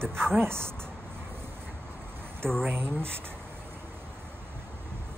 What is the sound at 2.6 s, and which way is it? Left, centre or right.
Speech, right.